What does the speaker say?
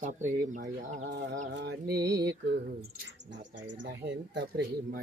ప్రేమయా నీకు, నా పైన ఎంత ప్రేమ.